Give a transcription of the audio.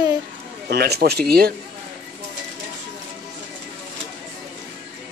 I'm not supposed to eat it?